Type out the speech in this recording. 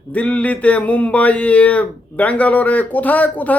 দিল্লিতে, মুম্বাইয়ে, ব্যাঙ্গালোরে, কোথায় কোথায়।